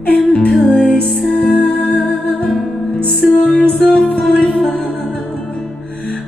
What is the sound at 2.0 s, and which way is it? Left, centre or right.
Music, left.